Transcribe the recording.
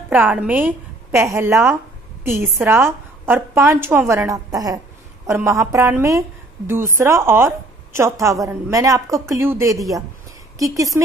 प्राण में पहला, तीसरा और पांचवा वर्ण आता है और महाप्राण में दूसरा और चौथा वर्ण। मैंने आपको क्लू दे दिया कि किसमें।